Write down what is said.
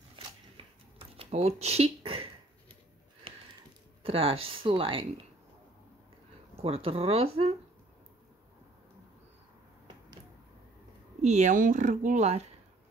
O Chic traz slime cor-de-rosa e é um regular.